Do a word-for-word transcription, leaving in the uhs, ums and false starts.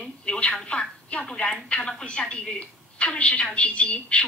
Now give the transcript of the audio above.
留长发，要不然他们会下地狱。他们时常提及。